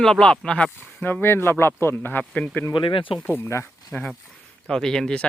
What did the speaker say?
รอบๆนะครับบริเวณรอบๆต้นนะครับ เป็นบริเวณทรงพุ่มนะครับเท่าที่เห็นที่ใส่